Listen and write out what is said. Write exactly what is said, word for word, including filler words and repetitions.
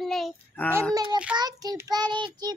नहीं। हाँ। मेरे पास।